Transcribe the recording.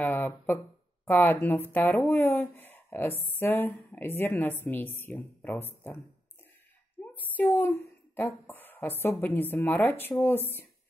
ПК 1/2 с зерносмесью просто. Ну все, так особо не заморачивалась.